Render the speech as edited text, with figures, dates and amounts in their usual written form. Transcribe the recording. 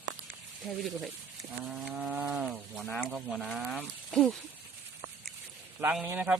ถ่ายวิดีโอให้ อ้าวหัวน้ำครับหัวน้ำ รังนี้นะครับ